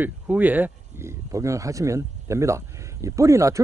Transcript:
후에 복용하시면 됩니다. 이 뿌리나.